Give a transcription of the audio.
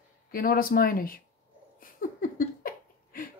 Genau das meine ich.